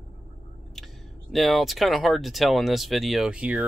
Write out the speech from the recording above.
Now, it's kind of hard to tell in this video here,